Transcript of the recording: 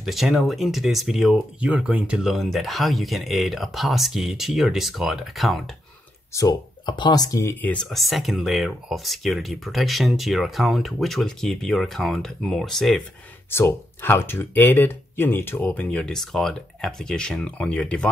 The channel. In today's video, you are going to learn that how you can add a passkey to your Discord account. So a passkey is a second layer of security protection to your account, which will keep your account more safe. So how to add it? You need to open your Discord application on your device.